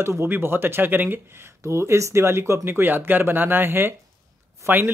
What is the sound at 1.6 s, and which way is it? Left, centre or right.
A man's voice, right.